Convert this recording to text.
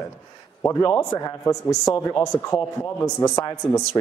What we also have is we're solving also core problems in the science industry.